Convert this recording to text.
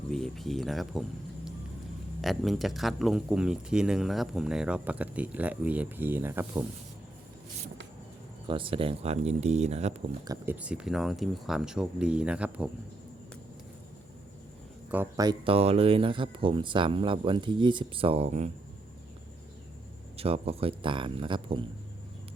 VIP นะครับผม แอดมินจะคัดลงกลุ่มอีกทีหนึ่งนะครับผมในรอบปกติและ VIP นะครับผม ก็แสดงความยินดีนะครับผมกับ FC พี่น้องที่มีความโชคดีนะครับผม ก็ไปต่อเลยนะครับผมสำหรับวันที่ 22 ชอบก็ค่อยตามนะครับผม